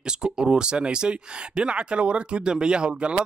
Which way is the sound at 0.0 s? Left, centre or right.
Right.